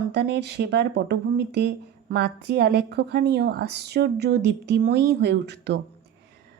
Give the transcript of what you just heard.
সন্তানের সেবার পটভূমিতে মাতৃ আলেখ্যখানিও আশ্চর্য দীপ্তিময়ী হয়ে উঠত।